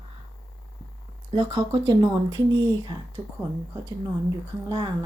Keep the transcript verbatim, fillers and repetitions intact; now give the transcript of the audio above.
แล้วเขาก็จะนอนที่นี่ค่ะ ทุกคนเขาจะนอนอยู่ข้างล่าง.